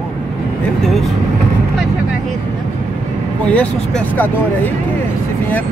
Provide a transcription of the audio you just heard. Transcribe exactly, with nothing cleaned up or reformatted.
Meu Deus. Não pode jogar rede, não? Conheço uns pescadores aí que se vier.